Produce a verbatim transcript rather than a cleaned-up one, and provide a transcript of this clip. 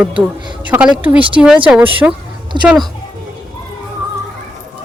রোদ্দুর। সকালে একটু বৃষ্টি হয়েছে অবশ্য। তো চলো।